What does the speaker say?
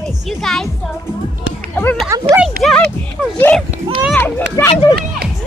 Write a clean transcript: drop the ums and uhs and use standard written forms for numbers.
You guys, so I'm playing tag and she's trying to.